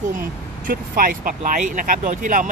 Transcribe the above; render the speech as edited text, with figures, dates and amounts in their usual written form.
คุมชุดไฟสปอตไลท์นะครับโดยที่เรา